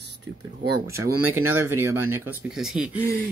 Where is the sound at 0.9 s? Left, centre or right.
Centre.